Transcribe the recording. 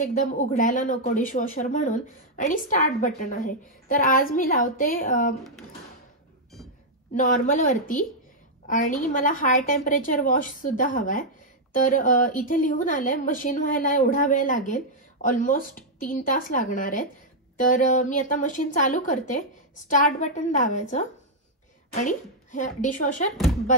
एकदम उघडायला नको डिशवॉशर म्हणून, आणि स्टार्ट बटन आहे. तर आज मी लावते नॉर्मलवरती आणि मला high temperature wash सुद्धा हवा आहे. तर इथे लिहून आलंय मशीन व्हायला एवढा वेळ लागेल, ऑलमोस्ट 3 तास लागणार आहेत. तर मी आता मशीन चालू करते, स्टार्ट बटन दाबायचं आणि डिशवॉशर बंद.